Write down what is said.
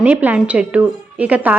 Money plant చెట్టు. ఇక.